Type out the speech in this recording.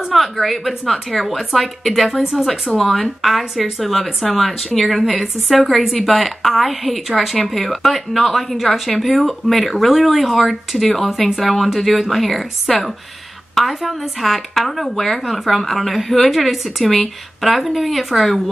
It's not great, but it's not terrible. It's like, it definitely smells like salon. I seriously love it so much. And you're gonna think this is so crazy, but I hate dry shampoo. But not liking dry shampoo made it really, really hard to do all the things that I wanted to do with my hair. So I found this hack. I don't know where I found it from. I don't know who introduced it to me, but I've been doing it for a